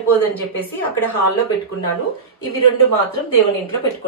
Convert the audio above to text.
పోదని చెప్పేసి అక్కడ హాల్లో పెట్టుకున్నాను. ఇవి రెండు మాత్రం దేవుని ఇంట్లో పెట్టుకున్నాను.